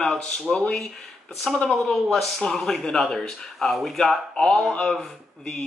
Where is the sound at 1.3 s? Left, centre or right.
Centre.